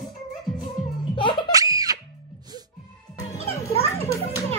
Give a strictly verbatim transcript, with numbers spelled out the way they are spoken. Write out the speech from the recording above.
일단 들어갔는데.